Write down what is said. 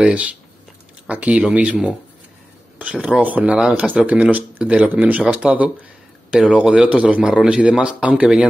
Aquí lo mismo, pues el rojo, el naranja es de lo que menos he gastado, pero luego de otros, de los marrones y demás, aunque venían.